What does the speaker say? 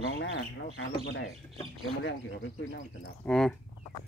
น้องหน้าเราหารถบ่ได้เดี๋ยวมาเรื่องที่เขาไปคุยน้ำสนาม อ๋อ